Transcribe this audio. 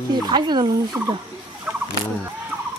খাইছে তো নিষিদ্ধ।